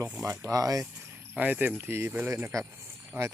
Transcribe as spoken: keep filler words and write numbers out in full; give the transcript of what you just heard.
ลงไม้ปลายให้เต็มทีไปเลยนะครับให้